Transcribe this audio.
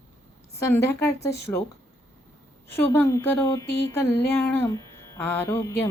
संध्याकाळचे श्लोक. शुभं करोति कल्याणम आरोग्यम.